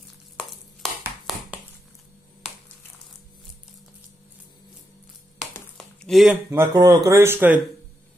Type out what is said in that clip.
И накрою крышкой.